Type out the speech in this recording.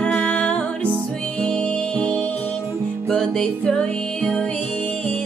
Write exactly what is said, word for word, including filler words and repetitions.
How to swim, but they throw you in.